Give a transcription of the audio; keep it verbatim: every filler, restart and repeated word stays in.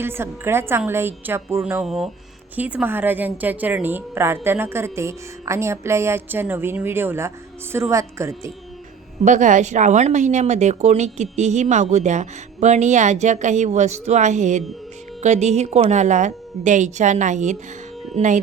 सगळ्या चांगल्या इच्छा पूर्ण हो हीच महाराजांच्या चरणी प्रार्थना करते आणि आपल्या याच्या नवीन व्हिडिओला सुरुवात करते. बघा, श्रावण महिन्यामध्ये कोणी कितीही मागू द्या, पण या ज्या काही वस्तू आहेत कधीही कोणाला द्यायच्या नाहीत. नाही.